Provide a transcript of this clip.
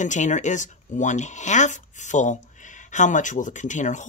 Container is 1/2 full. How much will the container hold?